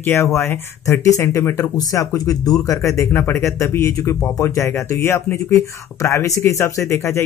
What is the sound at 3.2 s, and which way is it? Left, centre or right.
Speech, left.